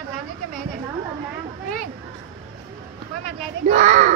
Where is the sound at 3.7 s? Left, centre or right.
Right.